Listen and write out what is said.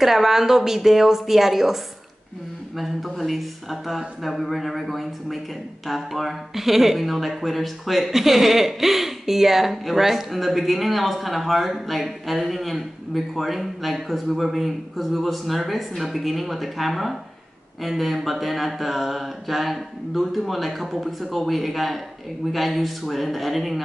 Grabando videos diarios. Me siento feliz. I thought that we were never going to make it that far because we know that quitters quit. It was, in the beginning, it was kind of hard, like editing and recording, like because we was nervous in the beginning with the camera, and then but then at the ya el último, like couple weeks ago, we got used to it and the editing.